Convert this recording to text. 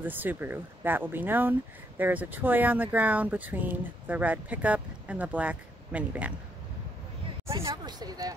The Subaru. That will be known. There is a toy on the ground between the red pickup and the black minivan. I never say that.